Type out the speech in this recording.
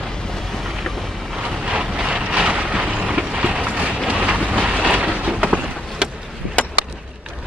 (no speech)